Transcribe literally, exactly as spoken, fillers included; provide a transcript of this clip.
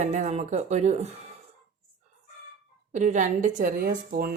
തന്നെ നമുക്ക് ഒരു ഒരു രണ്ട് ചെറിയ സ്പൂൺ.